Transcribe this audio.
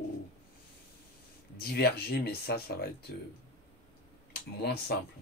diverger, mais ça va être moins simple.